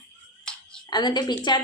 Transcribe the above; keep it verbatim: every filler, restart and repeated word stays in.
എന്നിട്ട് പിച്ചാ.